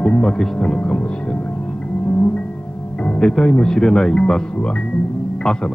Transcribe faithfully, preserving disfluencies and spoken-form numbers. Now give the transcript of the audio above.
根負けしたのかもしれない。得体の知れないバスは朝の。